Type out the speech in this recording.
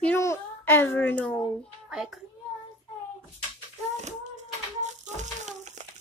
You don't ever know, like.